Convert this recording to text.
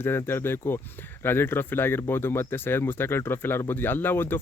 ಅಂತ ಹೇಳಬೇಕು. ರಂಜಿ ಟ್ರೋಫಿಲ್ ಆಗಿರ್ಬೋದು ಮತ್ತು ಸೈಯದ್ ಮುಷ್ತಾಕ್ ಅಲಿ ಟ್ರೋಫಿಲ್ ಆಗಿರ್ಬೋದು, ಎಲ್ಲ ಒಂದು.